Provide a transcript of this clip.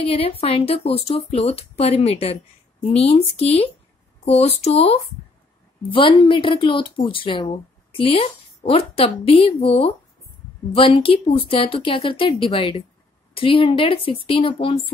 कह रहे हैं find the cost of cloth per metre, means की cost of 1 metre cloth पूछ रहे हैं वो, क्लियर। और तब भी वो 1 की पूछते हैं तो क्या करते हैं, डिवाइड 315 अपॉन।